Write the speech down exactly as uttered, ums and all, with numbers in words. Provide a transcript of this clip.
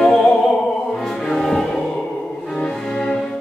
Forty.